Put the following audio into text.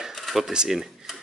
What is in?